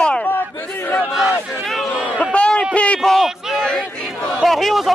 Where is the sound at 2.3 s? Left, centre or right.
Left.